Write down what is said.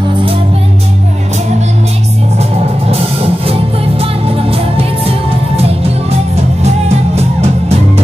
What's happening, heaven exists. Think we're fine, but I'm happy too. I take you as a friend.